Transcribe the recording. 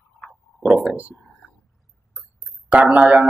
Profesi. Karena yang